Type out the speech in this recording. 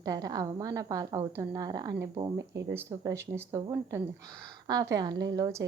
అవమాన పాలు అవుతున్నారా అని భూమి ఏడుస్తూ ప్రశ్నిస్తూ ఉంటుంది. ఆ ఫ్యామిలీలో.